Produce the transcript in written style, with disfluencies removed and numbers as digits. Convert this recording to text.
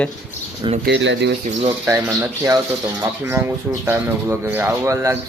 અને કેટલા દિવસથી વ્લોગ ટાઈમમાં નથી આવતો, તો માફી માંગુ છું. ટાઈમે વ્લોગ હવે આવવા લાગશે.